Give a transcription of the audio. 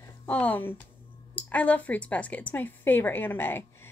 I love Fruits Basket. It's my favorite anime.